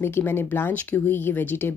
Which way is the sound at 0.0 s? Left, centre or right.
Left.